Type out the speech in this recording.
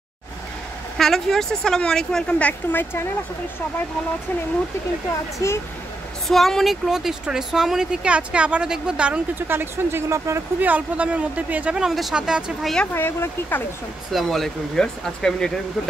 Hello viewers, আসসালামু আলাইকুম, welcome back to my channel. আশা করি সবাই ভালো আছেন। এই মুহূর্তে কিন্তু আছি সোয়ামনি ক্লথ স্টোরে। সোয়ামনি থেকে আজকে আবারও দেখব দারুণ কিছু কালেকশন, যেগুলো আপনারা খুবই অল্প দামের মধ্যে পেয়ে যাবেন। আমাদের সাথে আছে ভাইয়া। ভাইয়াগুলো কি কালেকশন? আসসালামু আলাইকুম ভিউয়ার্স, আজকে আমি নেটের ভিতর।